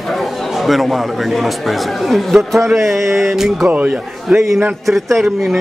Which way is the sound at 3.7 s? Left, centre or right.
Right.